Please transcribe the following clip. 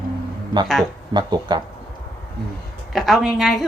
มักตกมักตกกลับ ก็เอาง่ายๆคือ